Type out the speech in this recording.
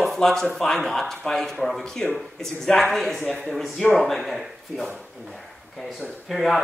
A flux of phi naught, 2 pi h bar over q, it's exactly as if there was zero magnetic field in there. Okay, so it's periodic.